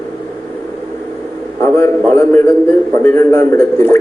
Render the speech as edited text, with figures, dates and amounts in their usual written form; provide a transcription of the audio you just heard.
அவர் பலமிழந்து 12ஆம் இடத்தில்.